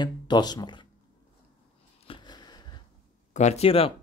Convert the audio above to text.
Tosmur. Квартира.